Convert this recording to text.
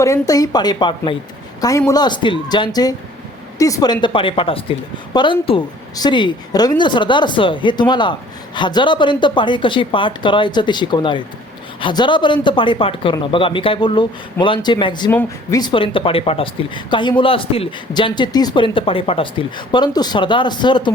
पर्यंतही पाढे पाठ नाहीत. काही मुलं असतील ज्यांचे 30पर्यंत पाढेपाठ असतील, परंतु श्री रवींद्र सरदार सर हे तुम्हाला हजारापर्यंत पाढे कसे पाठ करायचं ते शिकवणार आहेत. हजारापर्यंत पाढे पाठ करणं. बघा, मी काय बोललो, मुलांचे मॅक्झिमम 20पर्यंत पाढेपाठ असतील. काही मुलं असतील ज्यांचे 30पर्यंत पाढेपाठ असतील, परंतु सरदार सर.